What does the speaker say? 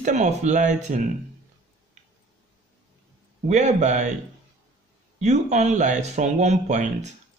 System of lighting whereby you on light from one point.